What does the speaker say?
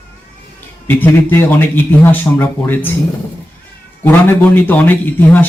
পৃথিবীতে অনেক ইতিহাস আমরা পড়েছি, কোরআনে বর্ণিত অনেক ইতিহাস।